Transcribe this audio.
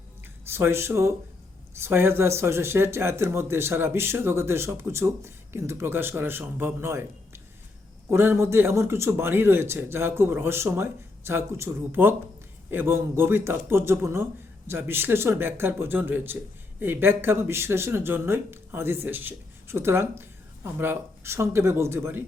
6666 আয়াতের মধ্যে সারা বিশ্বজগতের সব কিছু কিন্তু প্রকাশ করা সম্ভব নয়। কোরআনের মধ্যে এমন কিছু বাণী রয়েছে যাহা খুব রহস্যময়, যাহা কিছু রূপক এবং গভীর তাৎপর্যপূর্ণ, যা বিশ্লেষণ ব্যাখ্যার প্রয়োজন রয়েছে। এই ব্যাখ্যা এবং বিশ্লেষণের জন্যই হাদিস এসছে। সুতরাং আমরা সংক্ষেপে বলতে পারি।